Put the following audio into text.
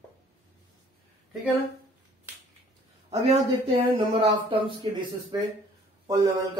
ठीक है ना। अब यहां देखते हैं number of terms के बेसिस पे पॉलिनोमियल।